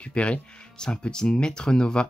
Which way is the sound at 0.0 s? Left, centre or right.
Left.